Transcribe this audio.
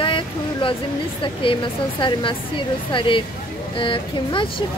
تو لازم نیست که مثلا سر مسیر و سر قیمت.